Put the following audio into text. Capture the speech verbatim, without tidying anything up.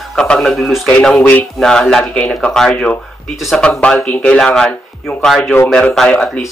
Kapag nag-lose kayo ng weight na lagi kayo nagka-cardio, dito sa pag-bulking, kailangan yung cardio, meron tayo at least.